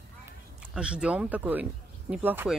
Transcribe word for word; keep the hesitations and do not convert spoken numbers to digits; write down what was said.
Ждем такой неплохой.